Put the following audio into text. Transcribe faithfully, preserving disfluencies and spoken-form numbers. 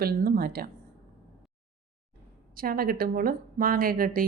നിന്ന് മാറ്റാം. ചാള കിട്ടുമ്പോൾ മാങ്ങയൊക്കെ ഇട്ട്.